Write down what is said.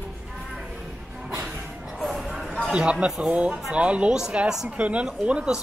Ich habe meine Frau losreißen können, ohne dass